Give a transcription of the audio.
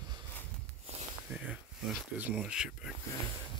Yeah, look, there's more shit back there.